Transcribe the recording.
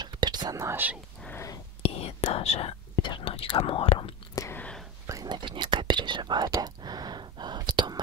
Персонажей и даже вернуть Гамору. Вы наверняка переживали в том.